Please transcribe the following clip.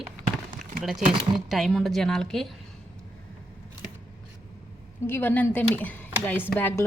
ఇక్కడ చేసుకునే టైం ఉండదు జనాలకి. ఇంక ఇవన్నీ అంతే అండి. ఐస్ బ్యాగ్లు.